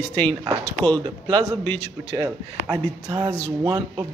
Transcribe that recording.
Staying at called the Plaza Beach Hotel, and it has one of